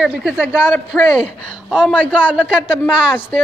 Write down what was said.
Because I gotta pray. Oh my God, look at the mass.